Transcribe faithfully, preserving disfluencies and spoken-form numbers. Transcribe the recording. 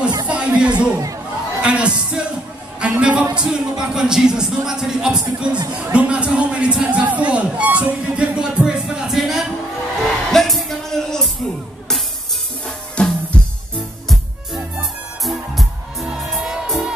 Was five years old, and I still, I never turn my back on Jesus, no matter the obstacles, no matter how many times I fall. So we can give God praise for that, amen? Let's take them a little old school.